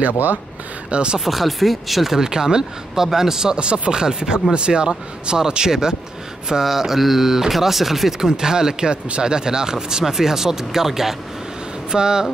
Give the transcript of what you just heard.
ابغاه. الصف الخلفي شلته بالكامل. طبعا الصف الخلفي بحكم ان السيارة صارت شيبة، فالكراسي الخلفية تكون تهالكت، مساعداتها إلى اخره، فتسمع فيها صوت قرقعه.